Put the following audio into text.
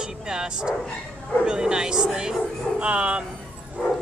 She passed really nicely.